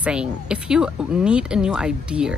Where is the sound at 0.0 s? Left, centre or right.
Centre.